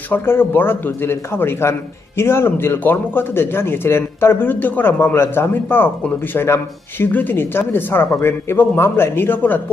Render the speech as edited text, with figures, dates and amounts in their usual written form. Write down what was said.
সরকারের বরাদ্দ জেলের খাবারই খান। হিরো আলম জেল কর্মকর্তাদের জানিয়েছিলেন, তার বিরুদ্ধে করা মামলা জামিন পাওয়া কোনো বিষয় না, শীঘ্রই তিনি জামিনে ছাড়া পাবেন এবং মামলায় নিরপরাধ।